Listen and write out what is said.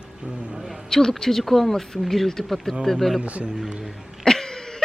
Çoluk çocuk olmasın, gürültü patırtı böyle. Ben de sevmiyorum.